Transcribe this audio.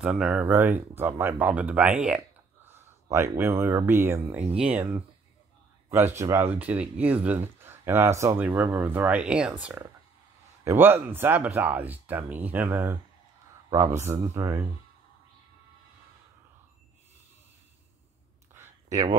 There, right? Something might pop into my head. Like when we were being, again, questioned by Lieutenant Guzman, and I suddenly remembered the right answer. It wasn't sabotage, dummy, you know. Robinson, right? It